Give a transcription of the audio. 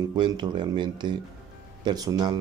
Encuentro realmente personal.